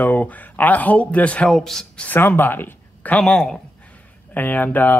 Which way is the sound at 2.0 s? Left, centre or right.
Left.